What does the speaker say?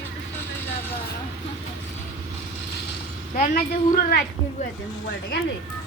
দেন না যে হুরো রাত খেলবো আছে মোবাইলটা কেন রে?